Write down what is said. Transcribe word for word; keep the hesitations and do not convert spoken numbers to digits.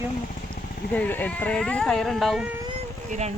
ഇത് എത്രയടി കയറുണ്ടാവും ഈ രണ്ട്?